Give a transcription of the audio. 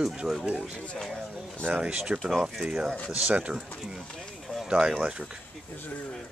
Is what it is. Now he's stripping off the center dielectric.